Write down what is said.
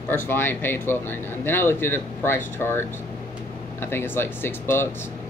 First of all, I ain't paying $12.99. Then I looked at a price chart. I think it's like $6.